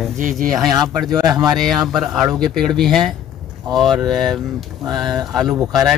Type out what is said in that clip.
जी जी हाँ, यहाँ पर जो है हमारे यहाँ पर आड़ू के पेड़ भी हैं और आलू बुखारा।